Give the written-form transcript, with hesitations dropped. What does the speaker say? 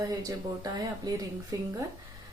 हे जे बोट आहे आपली रिंग फिंगर.